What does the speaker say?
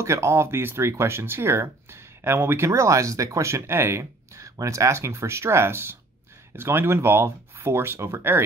Look at all of these three questions here, and what we can realize is that question A, when it's asking for stress, is going to involve force over area.